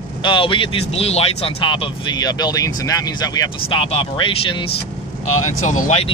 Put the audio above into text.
We get these blue lights on top of the buildings, and that means that we have to stop operations until the lightning.